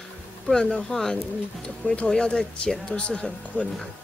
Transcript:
不然的话，你回头要再剪都是很困难。